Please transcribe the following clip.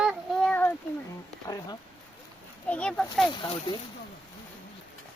हे होती मग. अरे हा. हे घे पकड. काय होते?